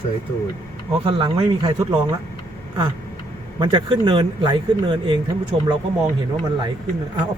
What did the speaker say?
เสยตูด อ๋อคันหลังไม่มีใครทดลองละ อ่ะ มันจะขึ้นเนินไหลขึ้นเนินเองท่านผู้ชมเราก็มองเห็นว่ามันไหลขึ้นเนินอ่ะเอา